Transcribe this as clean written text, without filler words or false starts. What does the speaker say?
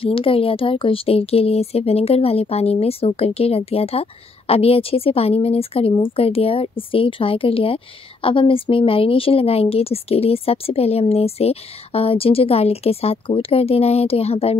Clean कर लिया था और कुछ देर के लिए इसे विनेगर वाले पानी में सोक करके रख दिया था। अब ये अच्छे से पानी मैंने इसका रिमूव कर दिया है और इसे ड्राई कर लिया है। अब हम इसमें मैरिनेशन लगाएंगे, जिसके लिए सबसे पहले हमने इसे जिंजर गार्लिक के साथ कोट कर देना है। तो यहाँ पर।